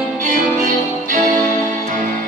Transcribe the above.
(no speech)